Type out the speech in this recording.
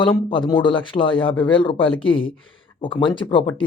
కేవలం 13,50,000 రూపాయలకి ఒక మంచి ప్రాపర్టీ.